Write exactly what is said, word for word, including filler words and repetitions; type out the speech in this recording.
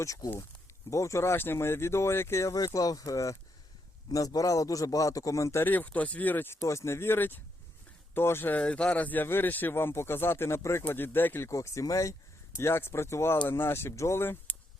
Точку. Бо вчорашнє моє відео, яке я виклав, е, назбирало дуже багато коментарів, хтось вірить, хтось не вірить. Тож е, зараз я вирішив вам показати на прикладі декількох сімей, як спрацювали наші бджоли.